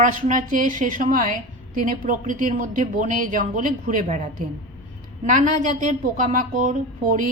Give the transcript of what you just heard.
পড়াশোনার চেয়ে সে সময় তিনি প্রকৃতির মধ্যে বনে জঙ্গলে ঘুরে বেড়াতেন। নানা জাতের পোকামাকড়, ফড়িং।